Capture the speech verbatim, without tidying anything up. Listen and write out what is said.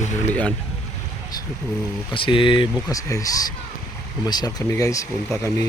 Tanghalian. So, kasi bukas guys, mamasyal kami guys, punta kami.